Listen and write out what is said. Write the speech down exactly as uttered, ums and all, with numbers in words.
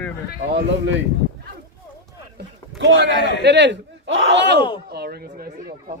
Oh, lovely. Go on, Adam. It is. Oh! Oh, Ringo's nice.